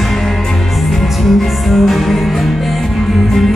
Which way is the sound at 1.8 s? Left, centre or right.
Centre.